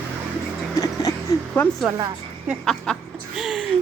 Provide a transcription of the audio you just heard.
ความชั่วร้าย